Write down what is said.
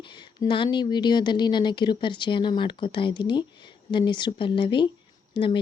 ನಾನು ಈ ವಿಡಿಯೋದಲ್ಲಿ ನನ್ನ ಕಿರುಪರಿಚಯನ ಮಾಡ್ಕೋತಾ ಇದ್ದೀನಿ. ನನ್ನ ಹೆಸರು ಪಲ್ಲವಿ. ನಮ್ಮ.